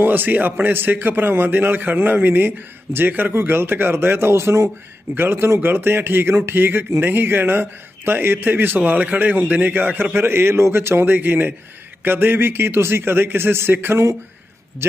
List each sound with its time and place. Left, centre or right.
0.0 s a man's voice: right
5.1 s a man's voice: right
10.2 s a man's voice: right